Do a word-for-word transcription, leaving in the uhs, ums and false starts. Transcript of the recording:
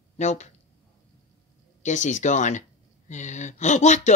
Nope. Guess he's gone. Yeah. What the?